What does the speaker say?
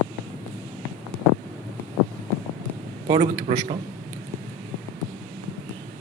পরবর্তী প্রশ্ন।